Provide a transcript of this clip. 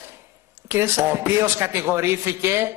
Ο οποίος κατηγορήθηκε.